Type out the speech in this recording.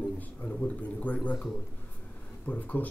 And it would have been a great record. But of course,